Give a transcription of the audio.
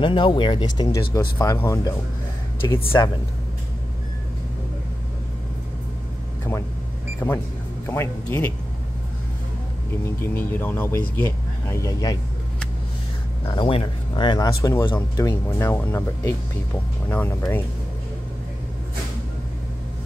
Of nowhere, this thing just goes 5 hundo. Ticket 7. Come on. Come on. Come on. Get it. Gimme, gimme. You don't always get. Ay, ay, ay. Not a winner. All right, last win was on 3. We're now on number 8, people. We're now on number 8.